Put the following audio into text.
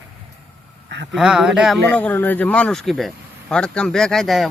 হ্যাঁ, এটা মনে করুন ওই যে মানুষ কিবে হঠাৎ কাম বেকায় দেয়।